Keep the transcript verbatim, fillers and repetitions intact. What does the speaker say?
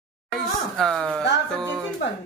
तो।